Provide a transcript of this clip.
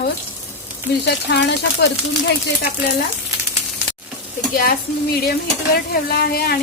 आहोत. मिरच्या छान अशा परतून घ्यायच्या आहेत आपल्याला. गॅस मी मीडियम हीटवर ठेवला आहे आणि.